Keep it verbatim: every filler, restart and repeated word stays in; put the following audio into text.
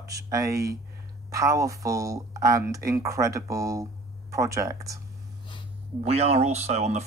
A powerful and incredible project. We are also on the